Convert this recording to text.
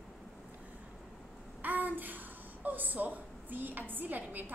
And also the axillary.